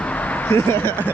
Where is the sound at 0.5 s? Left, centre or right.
Left.